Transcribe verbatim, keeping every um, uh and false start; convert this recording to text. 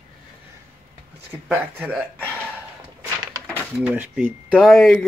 Let's get back to that U S B diagram.